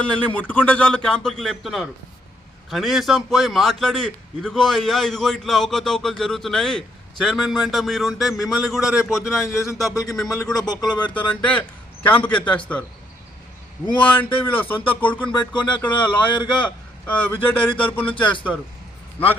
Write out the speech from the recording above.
వెళ్ళి ముట్టుకుంటే చాలు క్యాంపులకి లేపుతున్నారు. కనీసం పోయి మాట్లాడి ఇదిగో అయ్యా, ఇదిగో ఇట్లా అవకతవకలు జరుగుతున్నాయి, చైర్మన్ వెంట మీరుంటే మిమ్మల్ని కూడా రేపు పొద్దున ఆయన చేసిన తప్పులకి మిమ్మల్ని కూడా బొక్కలో పెడతారంటే క్యాంపుకి ఎత్తేస్తారు. ఊ అంటే వీళ్ళ సొంత కొడుకుని పెట్టుకొని అక్కడ లాయర్గా విజయ డైరీ తరపు నుంచి చేస్తారు. నాకు.